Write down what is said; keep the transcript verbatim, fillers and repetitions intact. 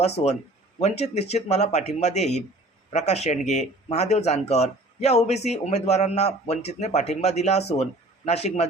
असून वंचित निश्चित मला पाठिंबा देईल. प्रकाश शेंडगे, महादेव जानकर या ओबीसी उमेदवारांना वंचितने पाठिंबा दिला असून नाशिकमध्ये.